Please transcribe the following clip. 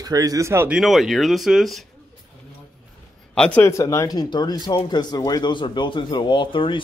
Crazy. This house, do you know what year this is? I'd say it's a 1930s home because the way those are built into the wall, 30s,